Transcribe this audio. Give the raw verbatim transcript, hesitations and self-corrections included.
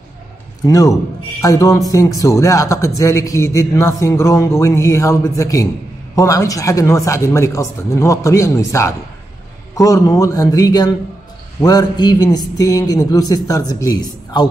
No, I don't think so. لا أعتقد ذلك. He did nothing wrong when he helped the king. هو ما عملش حاجة إن هو ساعد الملك أصلا، لأن هو الطبيعي إنه يساعده. Cornwall and Regan were even staying in Gloucester's place. أو.